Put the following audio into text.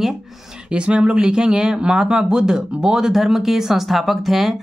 इसमें हम लोग लिखेंगे महात्मा बुद्ध बौद्ध धर्म के संस्थापक थे।